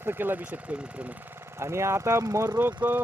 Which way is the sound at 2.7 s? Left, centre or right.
Right.